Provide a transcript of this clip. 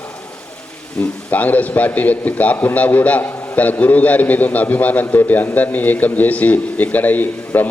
Congress party వ్యక్తి కాకున్నా కూడా తన గురువు గారి మీద ఉన్న అభిమానంతో అందరినీ ఏకం చేసి ఇక్కడ ఈ.